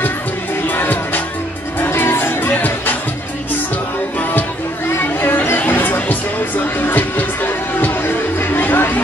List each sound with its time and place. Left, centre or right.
0.7 s music: left
1.9 s music: left
4.2 s music: left
5.0 s a sound: left
5.7 s music: left